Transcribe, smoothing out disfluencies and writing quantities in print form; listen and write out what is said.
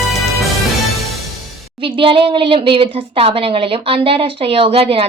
വിദ്യാലയങ്ങളിലും വിവിധ സ്ഥാപനങ്ങളിലും അന്താരാഷ്ട്ര യോഗാ.